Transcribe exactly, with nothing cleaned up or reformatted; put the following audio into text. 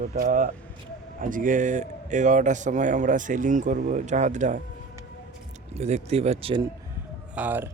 ওটা আজকে এগারোটার সময় আমরা সেলিং করব জাহাজটা, তো দেখতেই পাচ্ছেন। আর।